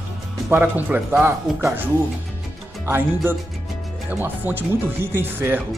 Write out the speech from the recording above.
E para completar, o caju ainda é uma fonte muito rica em ferro.